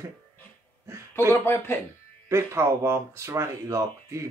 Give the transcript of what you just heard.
Pulled it up by a pin. Big powerbomb, Serenity Lock,